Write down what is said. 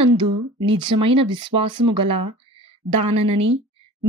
నందు నిజమైన విశ్వాసము గల దాననని.